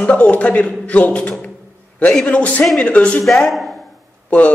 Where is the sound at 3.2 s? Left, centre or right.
Centre.